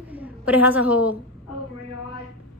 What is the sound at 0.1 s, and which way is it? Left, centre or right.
A woman's voice, centre.